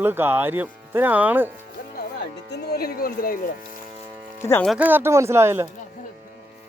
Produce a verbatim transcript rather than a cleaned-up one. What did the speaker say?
കാര്യത്തിനാണ്. അടിച്ചെന്ന് പോലും എനിക്ക് മനസ്സിലായില്ലടാ. ഇത് ഞങ്ങൾക്ക് കറക്റ്റ് മനസ്സിലായല്ലോ.